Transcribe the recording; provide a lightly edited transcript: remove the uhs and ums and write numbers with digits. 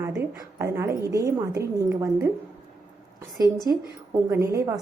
அதனால் இதே மாதிரி நீங்கள் வந்து செஞ்சு உங்கள் நிலைவாசல்.